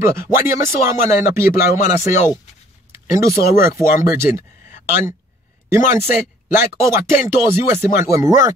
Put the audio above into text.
What do you miss one man in the people and man I say, yo, and do some work for one virgin. And the man say, like over 10,000 US man when work.